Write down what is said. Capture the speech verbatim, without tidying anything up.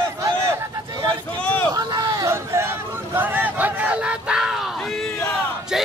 Khaleda.